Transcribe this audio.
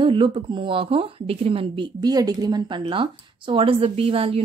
லூப்புக்கு move ஆகும். Decrement B, பியை decrement பண்ணலாம். So what is the b value?